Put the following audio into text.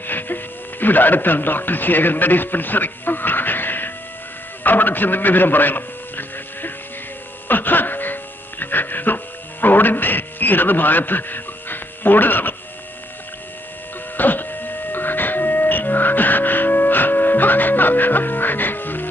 ഇവിടെ അടുത്താണ് doctor ശേഖരന്റെ dispensary. അവിടെ ചെന്ന് വിവരം പറയണം. റോഡിന്റെ ഇടത് ഭാഗത്ത് ബോർഡ് കാണും.